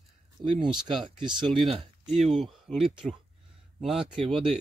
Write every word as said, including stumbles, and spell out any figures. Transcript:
Limunska kiselina i u litru mlake vode.